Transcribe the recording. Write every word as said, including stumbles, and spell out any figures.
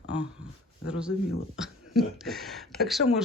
Ага, зрозуміло. Так що можна.